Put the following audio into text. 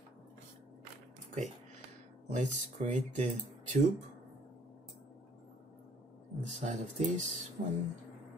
Okay, let's create the tube the size of this one.